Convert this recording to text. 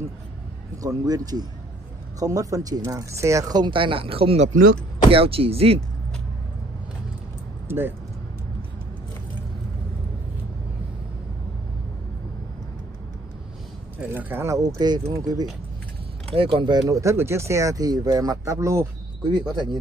Còn nguyên chỉ, không mất phân chỉ nào, xe không tai nạn, không ngập nước, keo chỉ zin. Đây. Đây là khá là ok đúng không quý vị? Đây, còn về nội thất của chiếc xe thì về mặt táp lô quý vị có thể nhìn.